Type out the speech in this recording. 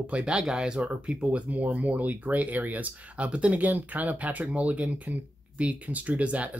Play bad guys or people with more morally gray areas. But then again, kind of Patrick Mulligan can be construed as that as